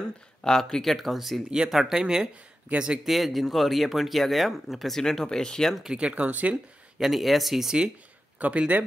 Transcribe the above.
Cricket Council. ये third time है कह सकते हैं जिनको रीअपॉइंट किया गया president of Asian Cricket Council यानी ACC Kapil Dev.